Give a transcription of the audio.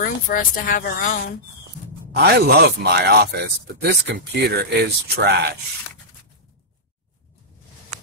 Room for us to have our own. I love my office, but this computer is trash.